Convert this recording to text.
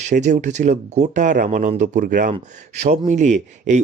সেজে উঠেছিল গোটা রামানন্দপুর গ্রাম। সব মিলিয়ে এই